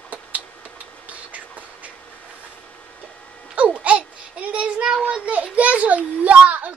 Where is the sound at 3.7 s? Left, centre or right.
Right.